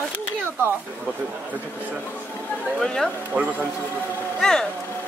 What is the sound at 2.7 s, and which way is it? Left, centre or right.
Speech, centre.